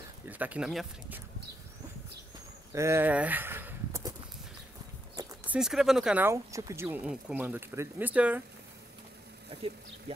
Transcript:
Ele tá aqui na minha frente. Se inscreva no canal. Deixa eu pedir um comando aqui pra ele. Mister! Aqui. Yeah.